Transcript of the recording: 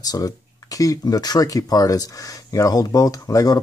So the tricky part is you got to hold both, let go of the